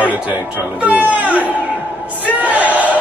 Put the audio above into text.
Heart attack trying to do it. 5, 6.